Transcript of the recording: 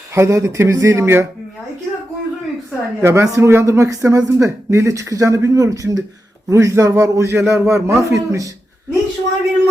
Hadi hadi temizleyelim ya. Yarabbim ya. 2 dakika uyudum Yüksel ya. Ya ben seni uyandırmak istemezdim de neyle çıkacağını bilmiyorum şimdi. Rujlar var, ojeler var, mahvetmiş. Ne işi var benim?